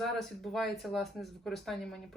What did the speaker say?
Зараз відбувається власне з використанням маніпуляцій.